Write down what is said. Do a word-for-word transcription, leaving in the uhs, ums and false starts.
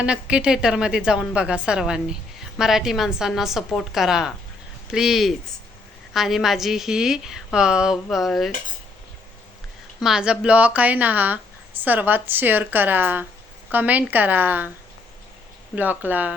नक्की थिएटरमध्ये जाऊन बघा सर्वांनी. मराठी माणसांना सपोर्ट करा प्लीज. आणि माझी ही अ, व- माझा ब्लॉग आहे ना हा, सर्वात शेअर करा, कमेंट करा ब्लॉगला.